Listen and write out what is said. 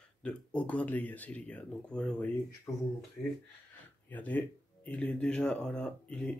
De Hogwarts Legacy, les gars. Donc voilà, vous voyez, je peux vous montrer. Regardez, il est déjà, voilà, il est.